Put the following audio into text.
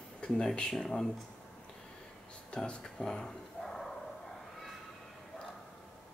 Connection on taskbar.